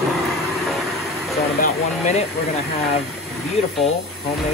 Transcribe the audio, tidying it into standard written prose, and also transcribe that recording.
So in about 1 minute, we're gonna have beautiful homemade